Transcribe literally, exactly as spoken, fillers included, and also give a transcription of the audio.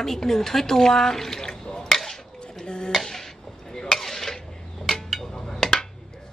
อีกหนึ่งถ้วยตวง ใส่ไปเลย